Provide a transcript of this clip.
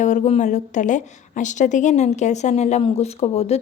ಮಲಗ್ತಾಳೆ. ಅಷ್ಟೊತ್ತಿಗೆ ನನ್ನ ಕೆಲಸನೆಲ್ಲ ಮುಗಿಸ್ಕೋಬೋದು.